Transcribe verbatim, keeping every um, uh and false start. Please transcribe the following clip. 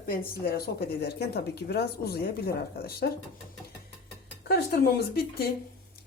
Ben sizlere sohbet ederken tabii ki biraz uzayabilir arkadaşlar. Karıştırmamız bitti.